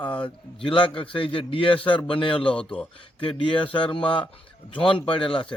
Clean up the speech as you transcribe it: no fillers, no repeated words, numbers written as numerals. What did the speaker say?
જિલ્લા કક્ષાએ જે ડીએસઆર બનેલો હતો તે ડીએસઆરમાં ઝોન પડેલા છે.